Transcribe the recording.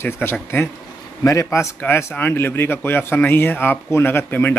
कर सकते हैं। मेरे पास cash on delivery का कोई ऑप्शन नहीं है, आपको नकद पेमेंट।